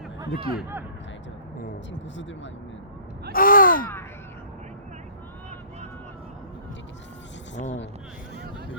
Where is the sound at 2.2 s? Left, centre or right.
Left.